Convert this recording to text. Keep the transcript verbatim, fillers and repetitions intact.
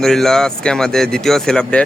আলহামদুলিল্লাহ, আজকে আমাদের দ্বিতীয় সেল আপডেট।